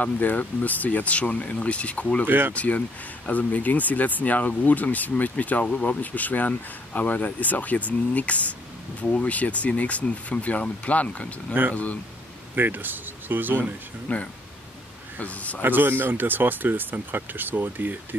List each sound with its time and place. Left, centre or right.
0.0 s speech: left
2.2 s speech: right
2.5 s speech: left
12.5 s speech: right
14.0 s speech: left
15.6 s speech: right